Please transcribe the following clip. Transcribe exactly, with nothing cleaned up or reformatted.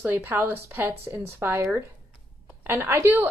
Palace Pets inspired. And I do